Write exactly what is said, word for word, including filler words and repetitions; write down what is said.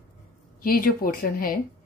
ये जो पोर्शन है।